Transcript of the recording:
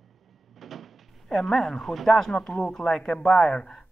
A man who does not look like a buyer.